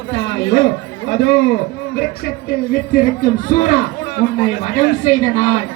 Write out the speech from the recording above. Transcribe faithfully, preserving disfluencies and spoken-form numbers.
தாயோ அதோ விருட்சத்தில் விற்றிருக்கும் சூரா, உன்னை வதம் செய்த நான்.